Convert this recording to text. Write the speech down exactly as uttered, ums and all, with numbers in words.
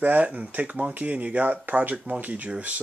That and take monkey and you got Project Monkey Juice.